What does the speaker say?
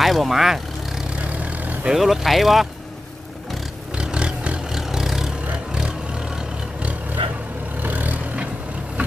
ายบ่หมา เจอรถไถบ่